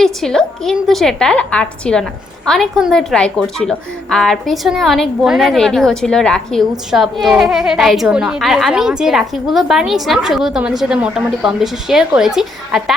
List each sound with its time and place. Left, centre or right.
0.0 s a woman's voice: centre